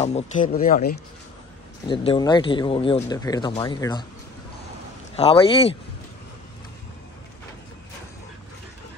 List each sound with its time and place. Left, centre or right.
0.0 s speech: left
1.9 s speech: centre
5.1 s speech: centre